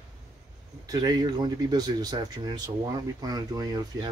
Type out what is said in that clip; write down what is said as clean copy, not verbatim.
Today you're going to be busy this afternoon, so why don't we plan on doing it if you have